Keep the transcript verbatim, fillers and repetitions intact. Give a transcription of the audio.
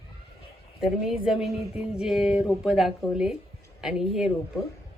तर मी जमिनीतील जे रोपं दाखवले आणि हे रोपं.